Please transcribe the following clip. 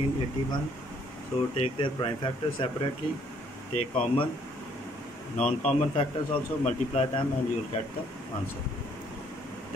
81. So take their prime factors separately, take common, non-common factors also, multiply them and you will get the answer.